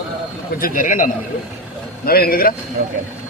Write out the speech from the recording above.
కొంచెం జరగండి అన్న మీరు. నవీన్ దగ్గర. ఓకే.